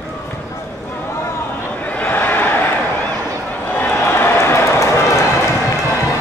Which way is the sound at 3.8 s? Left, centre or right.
Left.